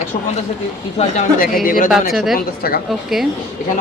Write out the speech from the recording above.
150 কিছু আইটেম আমি দেখাই দিই, এগুলো যেমন 150 টাকা। ওকে। এখানে।